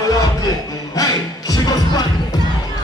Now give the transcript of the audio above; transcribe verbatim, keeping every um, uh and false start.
Walk it. Hey, she goes back.